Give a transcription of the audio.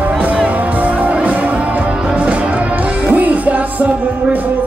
We've got something.